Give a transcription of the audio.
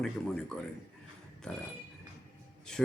অনেকে মনে করেন তারা।